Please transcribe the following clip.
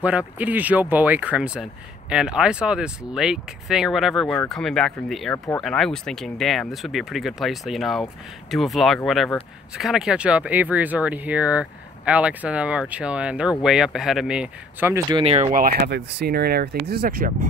What up? It is your boy Krimson, and I saw this lake thing or whatever when we were coming back from the airport, and I was thinking, damn, this would be a pretty good place to, you know, do a vlog or whatever. So kind of catch up. Avery is already here. Alex and them are chilling. They're way up ahead of me. So I'm just doing the area while I have like the scenery and everything. This is actually a